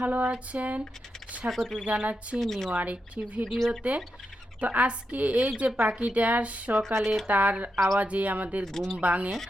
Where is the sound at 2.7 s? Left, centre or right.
Right.